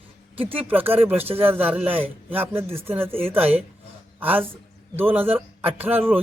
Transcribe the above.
किती प्रकारे भ्रष्टाचार झालेला आहे हे आपल्याला दिसण्यात येत आहे. आज 2018 रोजी.